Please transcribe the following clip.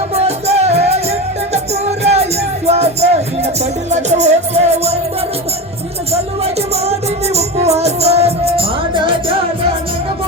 ಮೋಸ, ಎಟ್ಟದ ಪೂರ ವಿಶ್ವಾಸ. ನಿನ್ನ ಪಡಿಲಕ ಹೋದ ಒಂದರ ನಿನ್ನ ಸಲುವಾಗಿ ಮಾಡಿ ಉಪವಾಸ. ಮಾಡ ಬ್ಯಾಡ.